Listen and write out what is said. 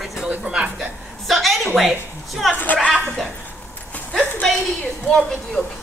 Originally from Africa. So anyway, she wants to go to Africa. This lady is morbidly obese.